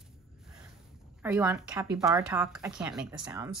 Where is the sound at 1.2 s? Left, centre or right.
Centre.